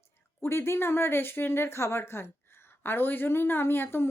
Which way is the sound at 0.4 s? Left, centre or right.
Left.